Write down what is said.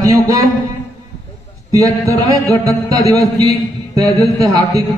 को 73वें गणतंत्रता दिवस की तहे दिल से हार्दिक।